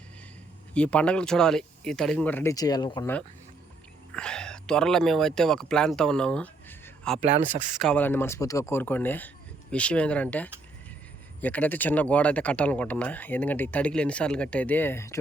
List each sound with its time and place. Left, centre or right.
0.7 s speech: centre
4.1 s speech: centre
7.2 s speech: right
7.8 s speech: centre